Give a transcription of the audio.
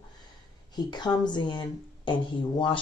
He comes in and he washes.